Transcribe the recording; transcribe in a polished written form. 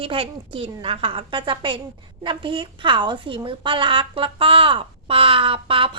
ที่เพนกินนะคะ ก็จะเป็นน้ำพริกเผาสีมือปลาลัก แล้วก็ปลา